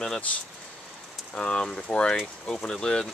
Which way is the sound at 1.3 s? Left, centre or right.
Centre.